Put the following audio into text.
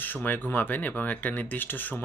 সময়ে ঘুমাবেন এবং একটা নির্দিষ্ট সময়।